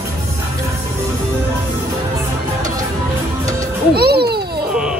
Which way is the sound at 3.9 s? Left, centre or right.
Right.